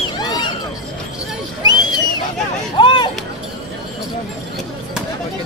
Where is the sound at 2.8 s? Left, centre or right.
Centre.